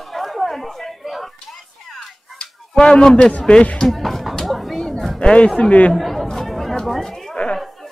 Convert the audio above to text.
Qual é o nome desse peixe? É esse mesmo. É bom? É.